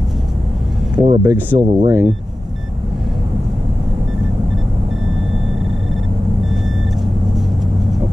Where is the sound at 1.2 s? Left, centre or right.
Centre.